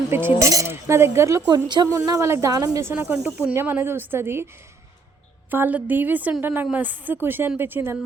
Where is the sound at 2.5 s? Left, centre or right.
Right.